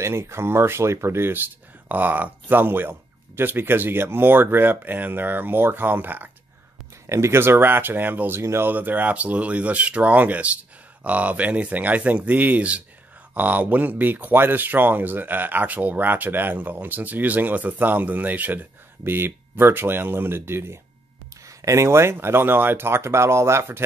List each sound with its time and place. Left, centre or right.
0.0 s speech: right
7.1 s speech: right
8.4 s speech: right
8.6 s speech: right